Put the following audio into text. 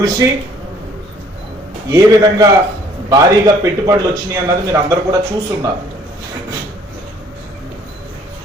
కృషి ఏ విధంగా భారీగా పెట్టుబడులు వచ్చినాయి అన్నది మీరు అందరు కూడా చూస్తున్నారు.